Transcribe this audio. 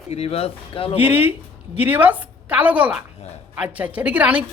গিরিবাজ কালো। গিরিবাজ কালো গলা। হ্যাঁ। আচ্ছা আচ্ছা, এটা কি রানিং?